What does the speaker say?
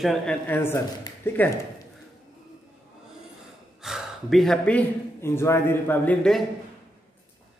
And answer, ठीक है। Be happy, enjoy the Republic Day.